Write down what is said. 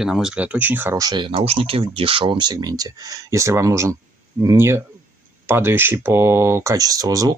На мой взгляд, очень хорошие наушники в дешевом сегменте. Если вам нужен не падающий по качеству звук,